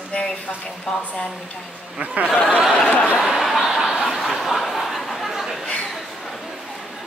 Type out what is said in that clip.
Very fucking false advertising.